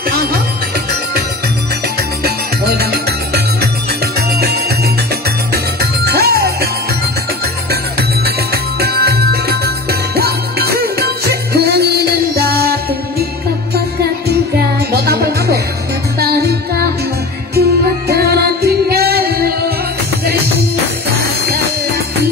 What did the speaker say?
Aha. Oy na. Hey! One, two, three. Kung inanda, kapagkatugan. Bota pa na po. Matangka mo, kung matarating.